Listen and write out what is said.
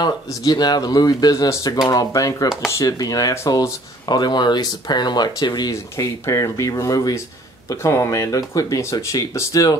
Is getting out of the movie business. They're going all bankrupt and shit, being assholes. All they want to release is Paranormal Activities and Katy Perry and Bieber movies. But come on, man, don't quit being so cheap. But still,